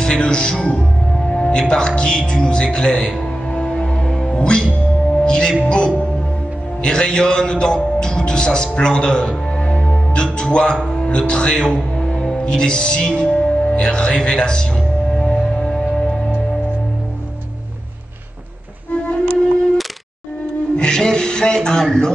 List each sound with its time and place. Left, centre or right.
0.0 s a man's voice: centre
3.5 s music: centre
4.4 s speech: centre
5.2 s music: centre
6.8 s a man's voice: centre
15.2 s music: centre
18.9 s music: left
20.7 s music: centre